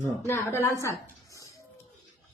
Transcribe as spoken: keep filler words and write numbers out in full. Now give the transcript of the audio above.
না, ওটা লাল শাক।